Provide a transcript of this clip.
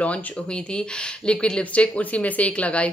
Launch हुई थी liquid lipstick, उसी में से एक लगाई।